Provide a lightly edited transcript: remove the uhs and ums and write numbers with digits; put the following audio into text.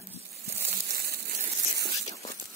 Чесночок.